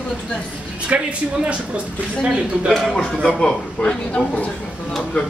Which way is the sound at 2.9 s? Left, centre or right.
Centre.